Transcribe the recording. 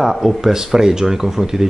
O per sfregio nei confronti dei